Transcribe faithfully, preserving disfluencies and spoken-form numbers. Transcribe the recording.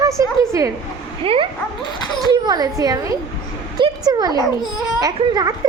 হাসি কিসের? হ্যাঁ, কি বলেছি আমি? কিচ্ছু বলিনি। এখন রাত্রে।